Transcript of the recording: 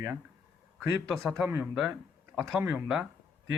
Kıyıp da satamıyorum da atamıyorum da.